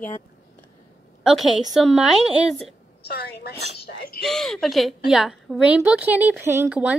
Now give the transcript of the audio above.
Again. Okay, so mine is... Sorry, my hashtag. Okay, yeah. Rainbow Candy Pink 1.